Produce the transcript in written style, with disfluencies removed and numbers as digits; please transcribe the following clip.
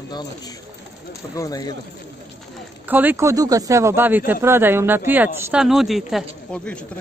Handanović, trgovina Jedo. Koliko dugo se evo bavite prodajom na pijaci, šta nudite? Od 2014.